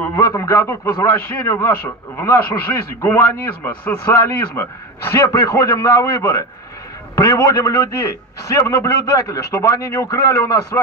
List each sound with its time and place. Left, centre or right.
0.1 s a man's voice: left